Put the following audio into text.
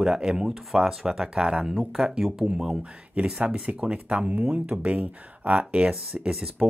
É muito fácil atacar a nuca e o pulmão. Ele sabe se conectar muito bem a esses pontos.